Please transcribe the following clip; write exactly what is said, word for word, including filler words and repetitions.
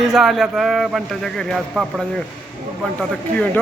झाले आता बंटाच्या घरी आज पापडाच्या. बंटा तर की.